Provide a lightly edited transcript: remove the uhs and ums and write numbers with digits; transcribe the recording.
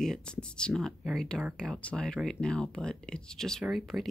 It since it's not very dark outside right now, but it's just very pretty.